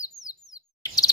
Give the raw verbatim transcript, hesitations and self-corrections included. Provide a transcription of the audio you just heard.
(no speech)